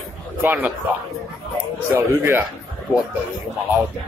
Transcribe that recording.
Kannattaa. Siellä on hyviä tuotteita, jumalauta.